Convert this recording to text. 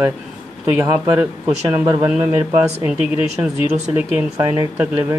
तो यहाँ पर क्वेश्चन नंबर 1 में मेरे पास इंटीग्रेशन 0 से लेके इनफाइनाइट तक।